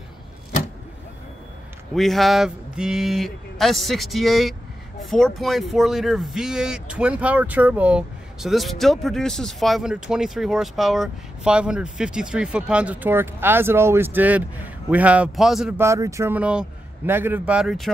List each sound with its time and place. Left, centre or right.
2.0 s speech: centre